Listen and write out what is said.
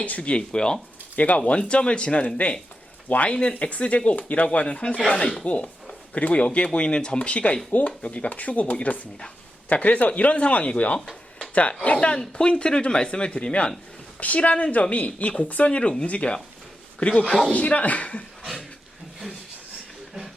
Y축 위에 있고요. 얘가 원점을 지나는데 y는 x제곱이라고 하는 함수가 하나 있고 그리고 여기에 보이는 점 P가 있고 여기가 Q고 뭐 이렇습니다. 자, 그래서 이런 상황이고요. 자, 일단 포인트를 좀 말씀을 드리면 P라는 점이 이 곡선 위를 움직여요. 그리고 그 P라